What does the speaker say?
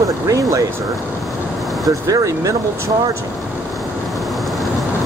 With a green laser, there's very minimal charging.